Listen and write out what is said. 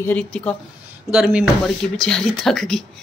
है रितिका, गर्मी में मर गई बेचारी, थक गई।